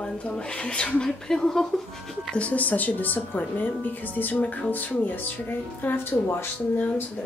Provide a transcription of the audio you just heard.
Lines on my face from my pillow. This is such a disappointment because these are my curls from yesterday. I have to wash them now so they're